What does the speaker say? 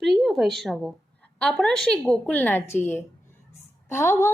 પ્રિય વૈષ્ણવો, આપણા શ્રી ગોકુલનાથજીએ ભાવ.